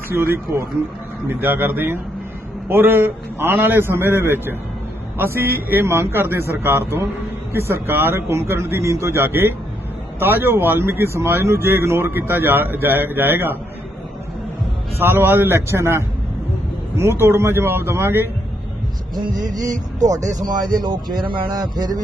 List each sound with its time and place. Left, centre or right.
0.1 s speech: right
5.8 s a man's voice: right
14.9 s a man's voice: right
19.5 s speech: right
21.5 s speech: right